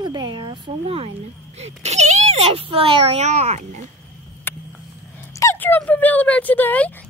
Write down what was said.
The bear for one. The Flareon. Got your own Build-A-Bear today.